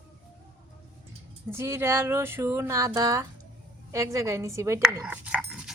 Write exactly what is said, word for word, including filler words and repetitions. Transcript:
জিরা, রসুন, আদা এক জায়গায় নিছি, বাইটে নিই।